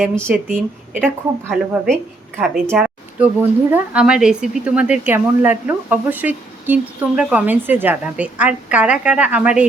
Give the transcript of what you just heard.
নিরামিষের দিন এটা খুব ভালোভাবে খাবে যারা। তো বন্ধুরা, আমার রেসিপি তোমাদের কেমন লাগলো অবশ্যই কিন্তু তোমরা কমেন্টসে জানাবে। আর কারা কারা আমার এই